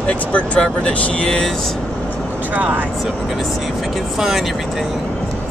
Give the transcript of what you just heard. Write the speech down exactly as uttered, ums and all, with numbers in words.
Expert driver that she is. Try. So we're gonna see if we can find everything.